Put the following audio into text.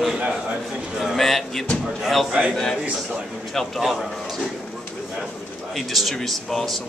And Matt getting healthy helped all of us. He distributes the ball so